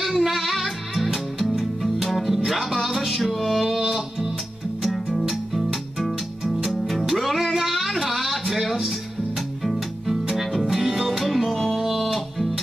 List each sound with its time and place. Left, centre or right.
0.0 s music: centre